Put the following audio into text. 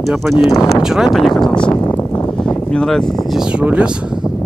Я по ней вчера по ней катался. Мне нравится здесь что лес.